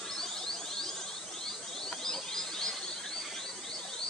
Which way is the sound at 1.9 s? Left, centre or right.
Centre.